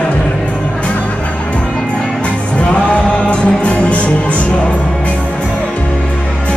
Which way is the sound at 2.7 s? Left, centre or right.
Left.